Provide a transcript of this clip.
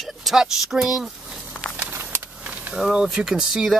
Touch screen. I don't know if you can see that.